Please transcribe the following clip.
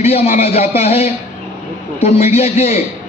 Media माना जाता है, तो मीडिया के।